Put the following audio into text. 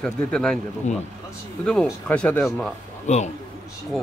か出てないんで僕は。でも会社ではまあ、こう。